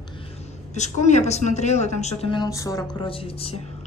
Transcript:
Пешком я посмотрела, там что-то минут 40 вроде идти.